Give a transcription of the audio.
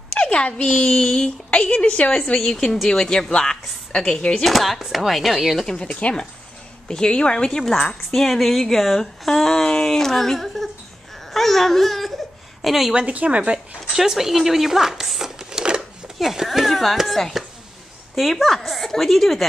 Hi, Gabby. Are you going to show us what you can do with your blocks? Okay, here's your blocks. Oh, I know, you're looking for the camera. But here you are with your blocks. Yeah, there you go. Hi, Mommy. Hi, Mommy. I know you want the camera, but show us what you can do with your blocks. Here, here's your blocks. Sorry. There are your blocks. What do you do with them?